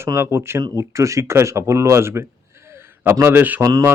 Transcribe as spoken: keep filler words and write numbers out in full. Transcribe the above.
করছেন, উচ্চশিক্ষায় সাফল্য আসবে। আপনাদের সম্মান।